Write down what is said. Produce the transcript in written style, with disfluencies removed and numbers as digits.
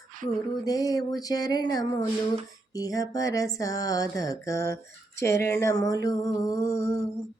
గురుదేవు చరణములు ఇహపర సాధక చరణములు.